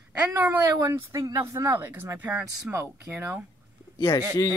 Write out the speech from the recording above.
And normally I wouldn't think nothing of it, because my parents smoke, you know? Yeah, she